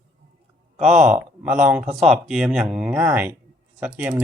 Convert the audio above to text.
ก็มาลองทดสอบเกมอย่างง่ายสักเกม